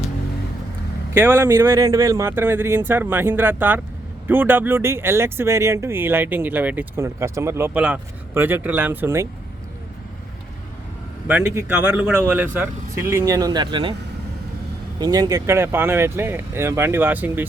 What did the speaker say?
కేవలం 22,000 మాత్రమే తిరిగింది sir. Mahindra Thar 2WD LX variant. ఈ లైటింగ్ ఇట్లా పెట్టించుకున్నాడు కస్టమర్. లోపల ప్రొజెక్టర్ ల్యాంప్స్ ఉన్నాయి. బండికి కవర్లు కూడా పోలేదు సార్. సిల్ ఇంజన్ ఉంది అట్లనే. ఇంజన్కి ఎక్కడ పాన పెట్టలే. బండి వాషింగ్.